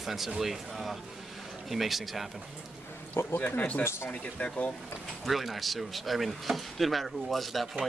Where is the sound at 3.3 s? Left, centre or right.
Left.